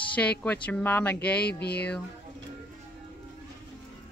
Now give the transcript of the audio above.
Shake what your mama gave you.